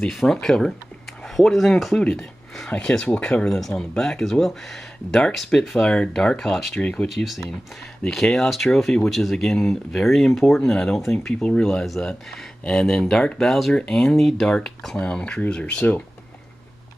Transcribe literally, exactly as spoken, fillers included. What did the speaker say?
The front cover. What is included? I guess we'll cover this on the back as well. Dark Spitfire, Dark Hotstreak, which you've seen. The Chaos Trophy, which is, again, very important, and I don't think people realize that. And then Dark Bowser and the Dark Clown Cruiser. So,